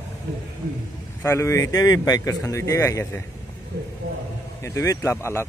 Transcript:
Sai lobi, etia bi bikers khan tu etia bi ahi ase. Etu bi club alag.